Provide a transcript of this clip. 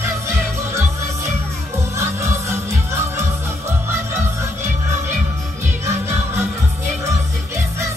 У матросов нет вопросов, у матросов нет проблем. Никогда матрос не бросит.